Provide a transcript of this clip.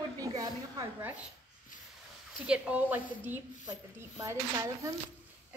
Would be grabbing a hard brush to get all like the deep mud inside of him.